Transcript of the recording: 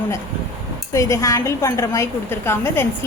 3. So இது handle பண்ணுற மாதிரி கொடுத்துருக்காங்க. தென்.